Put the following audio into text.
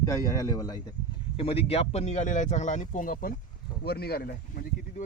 ह्या लेवलला इथे हे मध्ये गॅप पण निघालेला आहे चांगला आणि पोंगा पण वर निघालेला आहे. म्हणजे किती दिवस?